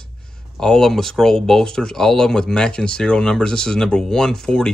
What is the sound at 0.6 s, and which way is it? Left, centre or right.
Speech, centre.